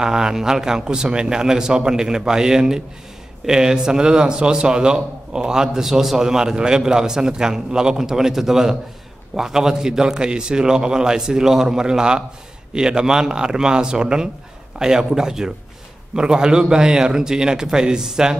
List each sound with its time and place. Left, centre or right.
0.0 s a man's voice: centre